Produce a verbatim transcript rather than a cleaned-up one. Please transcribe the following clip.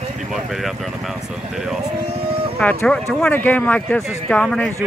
be motivated out there on the mound. So they did awesome. Uh, to, to win a game like this as dominant as you